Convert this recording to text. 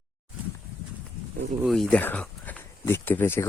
ওই দেখো, দেখতে পেয়েছে।